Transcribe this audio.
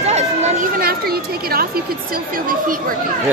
It does, and then even after you take it off, you could still feel the heat working.